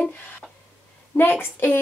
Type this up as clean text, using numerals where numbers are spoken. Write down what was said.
Next